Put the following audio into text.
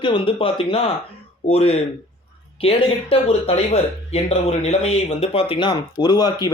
வந்து பார்த்தீங்கன்னா ஒரு கேடுகெட்ட ஒரு தலைவர் என்ற ஒரு நிலைமையை வந்து பார்த்தீங்கன்னா உருவாக்கி.